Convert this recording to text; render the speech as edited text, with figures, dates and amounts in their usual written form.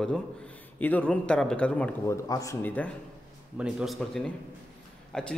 ಇದು ರೂಮ್ ಥರ ಬೇಕಾದರೂ ಮಾಡ್ಕೋಬೋದು, ಆಪ್ಷನ್ ಇದೆ. ಬನ್ನಿ ತೋರಿಸ್ಕೊಡ್ತೀನಿ. ಆ್ಯಕ್ಚುಲಿ.